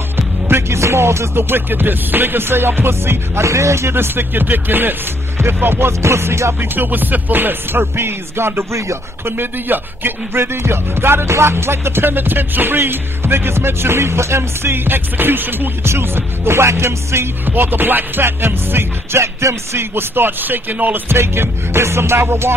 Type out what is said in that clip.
Biggie Smalls is the wickedest. Niggas say I'm pussy, I dare you to stick your dick in this. If I was pussy, I'd be filled with syphilis, herpes, gonorrhea, chlamydia, getting rid of ya. Got it locked like the penitentiary. Niggas mention me for MC execution, who you choosing? The whack MC or the black fat MC? Jack Dempsey will start shaking, all it's taking is some marijuana.